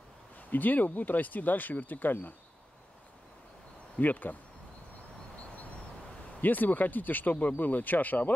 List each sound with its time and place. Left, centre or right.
0.4 s speech: left
4.0 s speech: left
6.4 s speech: left